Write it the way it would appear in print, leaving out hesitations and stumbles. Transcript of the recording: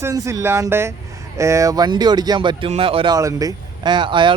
Licence ഇല്ലാണ്ട് വണ്ടി ഓടിക്കാൻ പറ്റുന്ന ഒരാളുണ്ട്. അയാൾ.